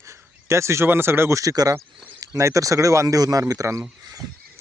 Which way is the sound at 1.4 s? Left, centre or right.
Right.